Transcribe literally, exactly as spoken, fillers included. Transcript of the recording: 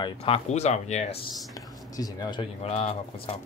係柏古獸，yes，之前都有出現過啦，柏古獸。